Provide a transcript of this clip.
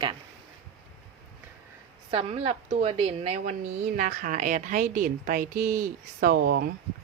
กัน สำหรับตัวเด่นในวันนี้นะคะ แอดให้เด่นไปที่2